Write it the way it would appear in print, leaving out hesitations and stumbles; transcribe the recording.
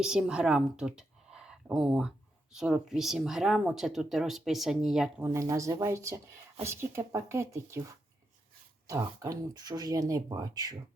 8 грам тут. О, 48 грам. Оце тут розписані, як вони називаються. А скільки пакетиків? Так, а ну що ж я не бачу.